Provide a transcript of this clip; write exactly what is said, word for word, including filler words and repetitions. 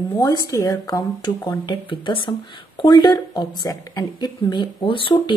Moist air come to contact with the some colder object, and it may also take.